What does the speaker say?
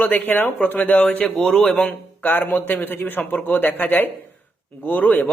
দেখে নাও, প্রথমে দেওয়া হয়েছে গরু এবং কার মধ্যে মিথোজীবী সম্পর্ক দেখা যায়, গরু এবং।